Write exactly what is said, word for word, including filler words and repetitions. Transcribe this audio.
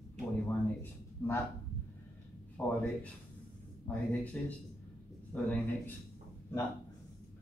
forty-one X, nut, five X, eight X is, thirteen X, nut.